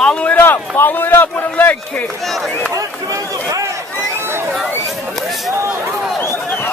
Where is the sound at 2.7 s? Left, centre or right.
Right.